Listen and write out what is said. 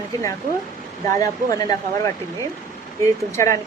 నాకు దాదాపు 1.5 అవర్ పట్టింది. ఇది తుంచడానికి.